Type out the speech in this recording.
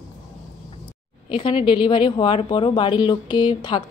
এখানে ডেলিভারি হওয়ার পরও বাড়ির লোককে থাকতে।